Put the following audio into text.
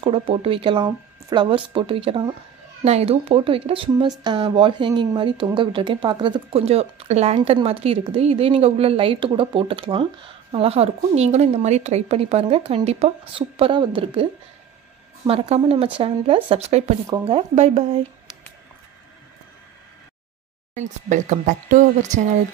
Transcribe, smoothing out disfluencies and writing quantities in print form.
கூட போட்டு வைக்கலாம், ஃப்ளவர்ஸ் போட்டு வைக்கலாம். நான் எதுவும் போட்டு வைக்கல, சும்மா வால் ஹேங்கிங் மாதிரி தொங்க விட்டுருக்கேன். பார்க்குறதுக்கு கொஞ்சம் லேண்டன் மாதிரி இருக்குது. இதே நீங்கள் உள்ள லைட்டு கூட போட்டுக்கலாம், அழகாக இருக்கும். நீங்களும் இந்த மாதிரி ட்ரை பண்ணி பாருங்கள், கண்டிப்பாக சூப்பராக வந்திருக்கு. மறக்காமல் நம்ம சேனலை சப்ஸ்கிரைப் பண்ணிக்கோங்க. Bye bye. Friends, welcome back to our channel.